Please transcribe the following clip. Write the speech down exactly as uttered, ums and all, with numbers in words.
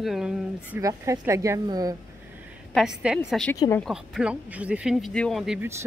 De Silvercrest, la gamme euh, pastel. Sachez qu'il y en a encore plein. Je vous ai fait une vidéo en début de semaine.